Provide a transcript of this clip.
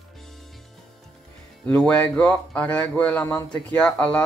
Luego arregle la mantequilla a la